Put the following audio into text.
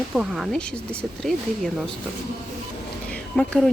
Непоганий, 63,90. Макароні.